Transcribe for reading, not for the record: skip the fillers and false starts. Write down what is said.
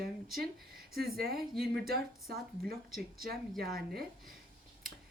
İçin size 24 saat vlog çekeceğim yani.